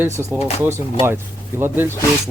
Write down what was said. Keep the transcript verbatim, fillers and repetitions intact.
З лососем Light. Філадельфія з.